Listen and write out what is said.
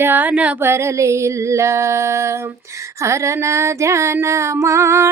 ಧ್ಯಾನ ಬರಲಿಲ್ಲ. ಹರನ ಧ್ಯಾನ.